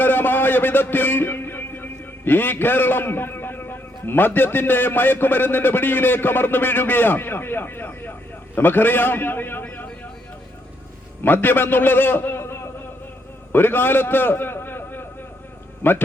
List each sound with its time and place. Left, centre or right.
0.0 s a man's voice: left
9.6 s a sound: left
11.2 s a man's voice: left